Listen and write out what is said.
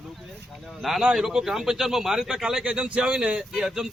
ના ના, એ લોકો ગ્રામ પંચાયતમાં મારી ત્યાં કાલે એક એજન્સી આવીને એ એજન્સી.